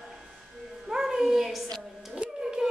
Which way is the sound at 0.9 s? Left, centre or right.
Centre.